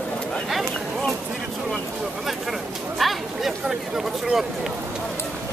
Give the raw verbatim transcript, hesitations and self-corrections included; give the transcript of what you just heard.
Неге түсіріп жатыр? Ана қара. А? Ана қара, киноға түсіріп жатыр.